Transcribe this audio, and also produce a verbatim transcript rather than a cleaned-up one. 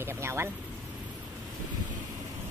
Dia punya awan.